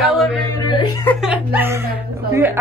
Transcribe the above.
Elevator. Never been in this elevator.